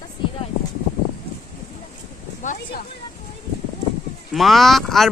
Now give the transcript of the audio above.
মা আর।